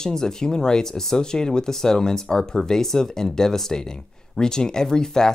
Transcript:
Of human rights associated with the settlements are pervasive and devastating, reaching every facet.